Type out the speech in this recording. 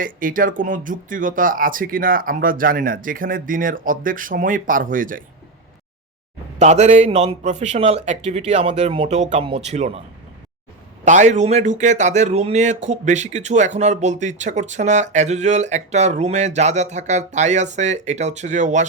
এটার কোনো যুক্তিকতা আছে কিনা আমরা জানি না, যেখানে দিনের অর্ধেক সময় পার হয়ে যায়। তাদের এই non professional activity আমাদের মোটেও কাম্য ছিল না। তাই রুমে ঢুকে তাদের রুম নিয়ে খুব বেশি কিছু এখন আর বলতে ইচ্ছা করছে না। অ্যাজ ইউজুয়াল একটা রুমে যা যা থাকার তাই আছে। এটা হচ্ছে যে ওয়াশ।